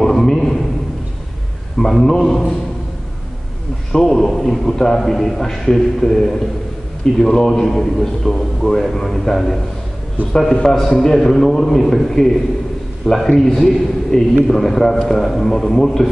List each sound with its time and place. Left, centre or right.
0.0 s a sound: centre
1.8 s a man's voice: centre
3.9 s a man's voice: centre
10.5 s a man's voice: centre